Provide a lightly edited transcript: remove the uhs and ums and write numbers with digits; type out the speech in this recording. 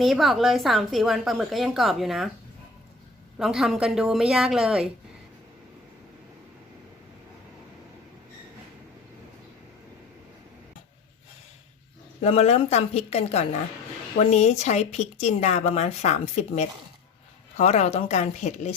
นี้บอกเลย 3-4 วันปลาหมึกก็ยังกรอบอยู่นะ ลองทำกันดูไม่ยากเลย เรามาเริ่มตำพริกกันก่อนนะ วันนี้ใช้พริกจินดาประมาณ 30 เม็ด เพราะเราต้องการเผ็ด